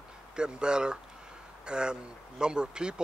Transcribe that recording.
Getting better, and number of people.